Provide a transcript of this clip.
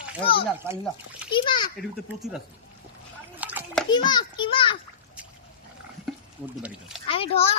কি মাছ? এটার ভিতরে প্রচুর আছে। কি মাছ? কি মাছ? ওর বাড়িতে। আমি ঢোল।